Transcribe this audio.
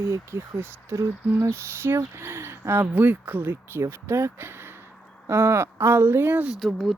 Якихось труднощів, викликів, так? Але здобути.